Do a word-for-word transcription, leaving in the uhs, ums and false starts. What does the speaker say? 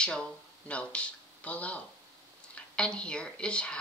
Show notes below. And here is how.